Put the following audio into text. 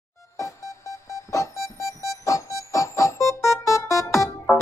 (no speech)